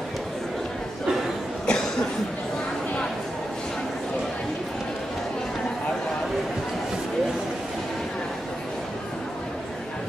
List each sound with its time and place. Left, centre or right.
1.7 s cough: centre